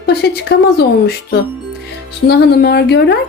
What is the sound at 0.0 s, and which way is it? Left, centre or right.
A woman's voice, left.